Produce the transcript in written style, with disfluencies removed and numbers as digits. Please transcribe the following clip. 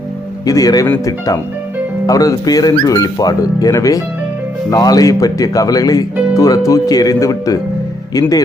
இது இறைவனின் திட்டம், அவரது பேரன்பு வெளிப்பாடு. எனவே நாளையை பற்றிய கவலைகளை தூர தூக்கி எறிந்துவிட்டு இன்றைய